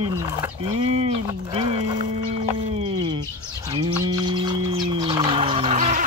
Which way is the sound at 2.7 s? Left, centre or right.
Centre.